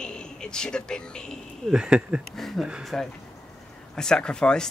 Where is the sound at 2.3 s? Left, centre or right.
Centre.